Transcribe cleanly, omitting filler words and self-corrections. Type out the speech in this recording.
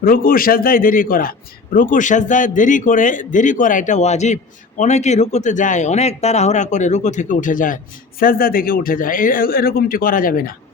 রুকু সেজদায় দেরি করা, রুকু সেজদায় দেরি করা এটা ওয়াজিব। অনেকেই রুকুতে যায়, অনেক তাড়াহুড়া করে রুকু থেকে উঠে যায়, সেজদা থেকে উঠে যায়, এরকমটি করা যাবে না।